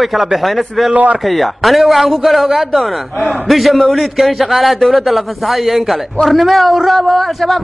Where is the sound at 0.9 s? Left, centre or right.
Right.